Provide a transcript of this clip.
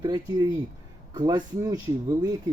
Третій рік. Класнючий, великий.